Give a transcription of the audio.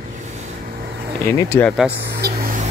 Ini di atas.